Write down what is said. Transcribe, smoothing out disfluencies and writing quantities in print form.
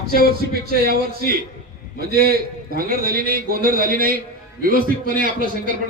मागच्या वर्षीपेक्षा या वर्षी म्हणजे धांगड झाली नाही, गोंधळ झाली नाही, व्यवस्थितपणे आपलं शंकरपट.